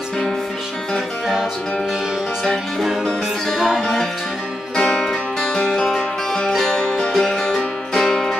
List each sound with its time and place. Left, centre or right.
3.1 s music: centre
4.7 s music: centre